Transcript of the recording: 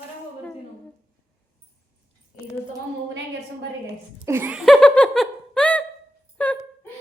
ಇದು ತಗೊಂಡ್ ಮೂಗ್ನ್ಯಾಗ ಎರ್ಸ್ಕೊಂಬರ್ರಿ ಗೈಸ್.